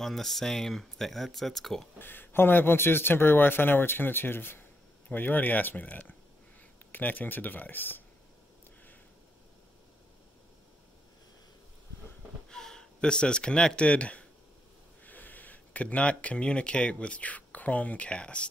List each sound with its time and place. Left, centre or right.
0.0 s speech: centre
2.0 s speech: left
12.4 s speech: centre